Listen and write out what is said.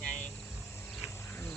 ไง